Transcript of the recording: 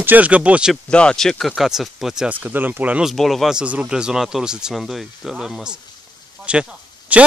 Încerci că boss, ce, da, ce căcat să pățească, dă-l în pula. Nu-s bolovan să-ți rup rezonatorul să țină în doi. Dă-l în măsă. Ce? Ce?